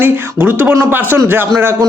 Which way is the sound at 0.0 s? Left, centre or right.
Right.